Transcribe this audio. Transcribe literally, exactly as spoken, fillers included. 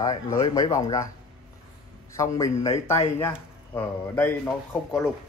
Đấy, lới mấy vòng ra. Xong mình lấy tay nhá. Ở đây nó không có lục.